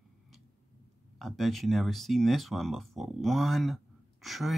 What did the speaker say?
I bet you never seen this one before. One tree.